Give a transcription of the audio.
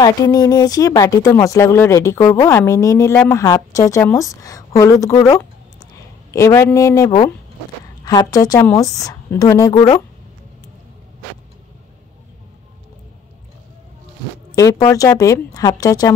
বাটি নিয়ে নিয়েছি, বাটিতে মশলাগুলো রেডি করব। আমি নিয়ে নিলাম হাফ চা চামচ হলুদ গুঁড়ো। এবার নিয়ে নেব হাফ চা চামচ ধনে গুঁড়ো। এরপর যাবে হাফ চা চামচ।